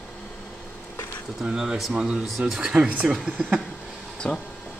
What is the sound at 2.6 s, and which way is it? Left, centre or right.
Speech, centre.